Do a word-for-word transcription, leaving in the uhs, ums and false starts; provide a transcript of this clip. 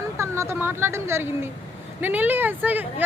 తను నాతో మాట్లాడడం జరిగింది. నేను వెళ్ళి ఎస్ఐ.